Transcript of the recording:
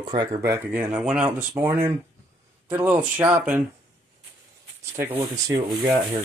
Cracker back again. I went out this morning, did a little shopping. Let's take a look and see what we got here.